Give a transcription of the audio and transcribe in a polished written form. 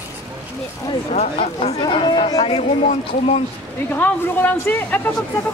Allez, remonte, remonte. Les grands, vous le relancez? Ah, pas comme ça, pas.